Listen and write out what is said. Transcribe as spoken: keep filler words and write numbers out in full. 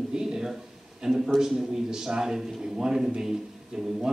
To be there, and the person that we decided that we wanted to be, that we wanted.